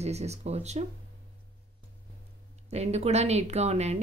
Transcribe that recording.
చేసేసుకోవచ్చు. రెండు కూడా నీట్గా ఉన్నాయండి.